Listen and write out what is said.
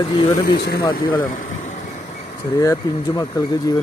ജീവന ഭീഷണി മാറ്റി കളയണം. ചെറിയ പിഞ്ചു മക്കൾക്ക് ജീവൻ.